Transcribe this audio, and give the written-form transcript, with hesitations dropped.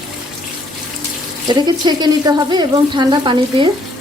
এটাকে ছেঁকে নিতে হবে এবং ঠান্ডা পানি দিয়ে।